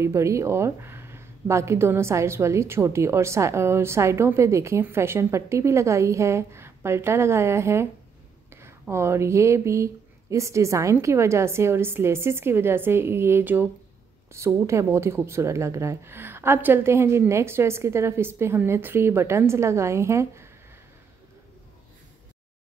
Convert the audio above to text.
बड़ी और बाकी दोनों साइड्स वाली छोटी। और साइडों पे देखें फैशन पट्टी भी लगाई है, पलटा लगाया है। और ये भी इस डिज़ाइन की वजह से और इस लेसिस की वजह से ये जो सूट है बहुत ही खूबसूरत लग रहा है। अब चलते हैं जी नेक्स्ट ड्रेस की तरफ। इस पे हमने 3 बटन्स लगाए हैं।